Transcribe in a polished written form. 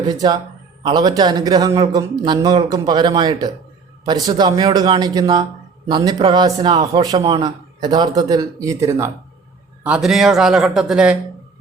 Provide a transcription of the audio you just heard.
ലഭിച്ച അളവറ്റ അനുഗ്രഹങ്ങൾക്കും നന്മകൾക്കും പകരമായിട്ട് പരിശുദ്ധ അമ്മയോട് കാണിക്കുന്ന നന്ദി പ്രകാശന ആഘോഷമാണ് യഥാർത്ഥത്തിൽ ഈ തിരുനാൾ. ആധുനിക കാലഘട്ടത്തിലെ